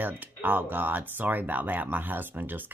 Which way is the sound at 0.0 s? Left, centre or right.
Right.